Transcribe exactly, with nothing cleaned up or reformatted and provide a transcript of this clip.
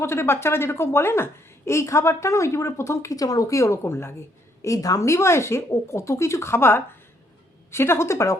বছরের বাচ্চারা যেরকম বলে না, এই খাবারটা না ওই জীবনে প্রথম খেয়েছি, আমার ওকেই ওরকম লাগে। এই ধামনি বয়সে ও কত কিছু খাবার, সেটা হতে পারে।